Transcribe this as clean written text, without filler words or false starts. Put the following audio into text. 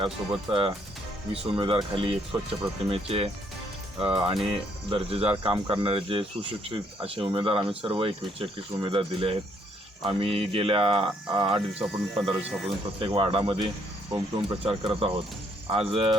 त्यासोबत 20 उमेदवार खाली एक स्वच्छ प्रतिमेचे आणि दर्जेदार काम करणारे जे सुशिक्षित असे उमेदवार आम्ही सर्व 21चे 21 उमेदवार दिले आहेत. आम्ही गेल्या 8 दिवसापासून, 15 दिवसापासून प्रत्येक वार्डामध्ये home to home प्रचार करत आहोत. आज.